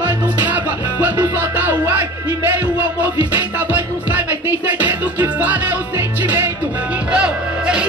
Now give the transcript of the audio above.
Nós não trava quando falta o ar, em meio ao movimento a voz não sai, mas tem certeza o que fala é o sentimento. Então, ele